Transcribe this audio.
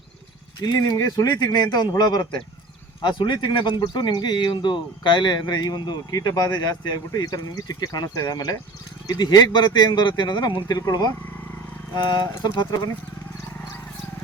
ಇಲ್ಲಿ ನಿಮಗೆ ಸುಳಿ ತಿಗಣೆ ಅಂತ ಒಂದು ಹುಳ ಬರುತ್ತೆ. ಆ ಸುಳಿ ತಿಗಣೆ ಬಂದ್ಬಿಟ್ಟು ನಿಮಗೆ ಈ ಒಂದು ಕಾಯಿಲೆ, ಅಂದರೆ ಈ ಒಂದು ಕೀಟ ಬಾಧೆ ಜಾಸ್ತಿ ಆಗಿಬಿಟ್ಟು ಈ ಥರ ನಿಮಗೆ ಚುಕ್ಕೆ ಕಾಣಿಸ್ತಾ ಇದೆ. ಆಮೇಲೆ ಇದು ಹೇಗೆ ಬರುತ್ತೆ, ಏನು ಬರುತ್ತೆ ಅನ್ನೋದನ್ನ ಮುಂದೆ ತಿಳ್ಕೊಳ್ಳುವ. ಸ್ವಲ್ಪ ಹತ್ರ ಬನ್ನಿ.